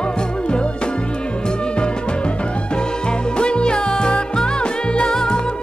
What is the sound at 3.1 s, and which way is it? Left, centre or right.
Music, left.